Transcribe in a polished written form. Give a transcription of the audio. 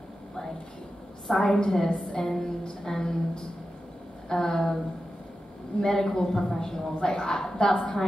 Like scientists and medical professionals. Like that's kind.